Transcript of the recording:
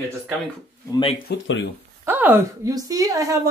Just coming to make food for you. Oh, you see, I have.